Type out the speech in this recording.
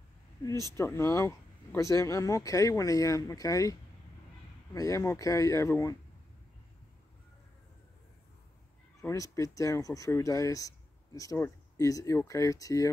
I just don't know, because I'm okay when I am, okay? I am okay, everyone. So I'm just bit down for a few days. It's not easy, okay to you.